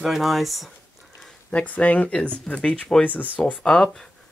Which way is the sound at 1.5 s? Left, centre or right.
Left.